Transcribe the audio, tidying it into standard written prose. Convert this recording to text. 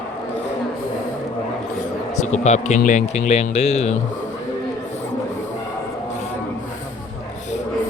สุขภาพแข็งแรงแข็งแรงเด้อ